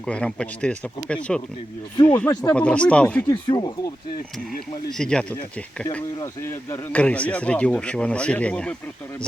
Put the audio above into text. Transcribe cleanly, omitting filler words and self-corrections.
Грамм по 400, по 500. Все, значит, надо было Поподрастало. Выпустить, и все. Сидят вот эти, как крысы среди общего населения.